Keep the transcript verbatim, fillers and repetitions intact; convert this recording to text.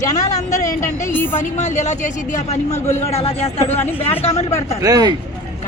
జనాలందరూ ఏంటంటే ఈ పనికి మాలది ఎలా చేసిద్ది, ఆ పనికి మాల గొలుగాడు అలా చేస్తాడు అని బ్యాడ్ కామెంట్లు పెడతారు.